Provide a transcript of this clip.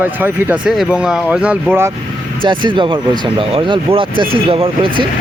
6 fit আছে এবং original বোরাক chassis ব্যবহার করেছি আমরা, অরিজিনাল বোরাক চ্যাসিস ব্যবহার করেছি।